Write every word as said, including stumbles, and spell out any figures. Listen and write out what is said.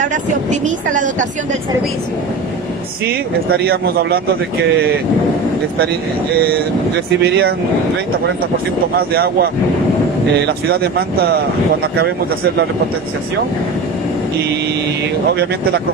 Se optimiza la dotación del servicio. Sí, estaríamos hablando de que estaría, eh, recibirían treinta, cuarenta por ciento más de agua eh, la ciudad de Manta cuando acabemos de hacer la repotenciación, y obviamente la